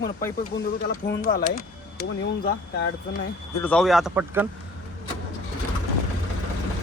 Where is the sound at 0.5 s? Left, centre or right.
Left.